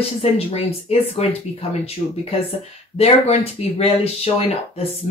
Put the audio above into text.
Wishes and dreams is going to be coming true because they're going to be really showing up this.